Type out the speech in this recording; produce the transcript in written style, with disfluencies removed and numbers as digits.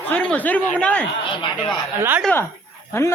સુરમું સુરમું બનાવે ને લાડવા.